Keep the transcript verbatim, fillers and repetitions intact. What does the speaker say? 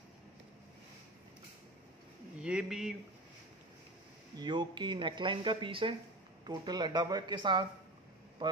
ये भी योक की नेकलाइन का पीस है, टोटल अड्डा वर्क के साथ।